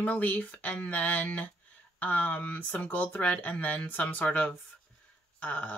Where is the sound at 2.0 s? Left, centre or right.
Left.